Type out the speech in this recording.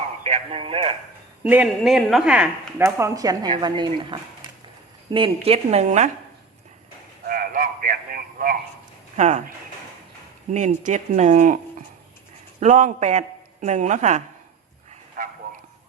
81เด้อ เน้นเน้นเนาะค่ะเดี๋ยวพองเขียนให้วันเน้นนะคะ เน้น71นะ เออล่อง81ล่อง ค่ะ เน้น71ล่อง81เนาะค่ะ ครับผม